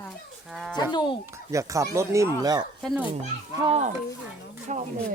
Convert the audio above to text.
สนุก อยากขับรถนิ่มแล้ว สนุกชอบ ชอบเลย